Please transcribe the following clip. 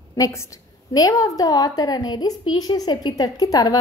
Next, name of the author అనేది species ఎపిథెట్కి తర్వాత.